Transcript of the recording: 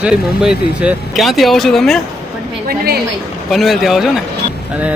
મુંબઈથી છે. ક્યાંથી આવો છો તમે? પનવેલથી આવો છો ને? અને.